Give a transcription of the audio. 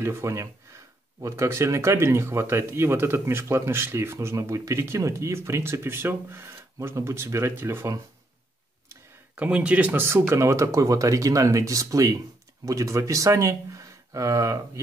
Телефоне. Вот коаксиальный кабель не хватает, и вот этот межплатный шлейф нужно будет перекинуть, и в принципе все, можно будет собирать телефон. Кому интересно, ссылка на вот такой вот оригинальный дисплей будет в описании.